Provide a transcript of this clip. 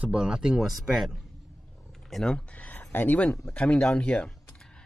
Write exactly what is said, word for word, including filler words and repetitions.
Nothing was spared, you know. And even coming down here.